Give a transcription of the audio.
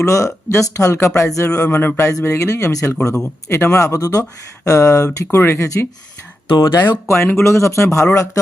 Just হালকা প্রাইসের মানে প্রাইস বেড়ে গেলেই আমি সেল করে দেবো। এটা আমার আপাতত ঠিক করে রেখেছি। তো যাই হোক, কয়েনগুলোকে সবসময় ভালো রাখতে।